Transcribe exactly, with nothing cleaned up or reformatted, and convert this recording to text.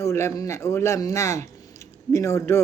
Ulam na, ulam na. Menudo.